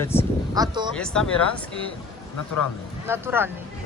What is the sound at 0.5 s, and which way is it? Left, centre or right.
Speech, centre.